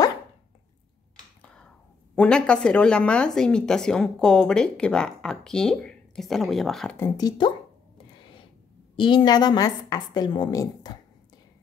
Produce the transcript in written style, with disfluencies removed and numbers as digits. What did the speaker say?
Una cacerola más de imitación cobre que va aquí. Esta la voy a bajar tantito. Y nada más hasta el momento.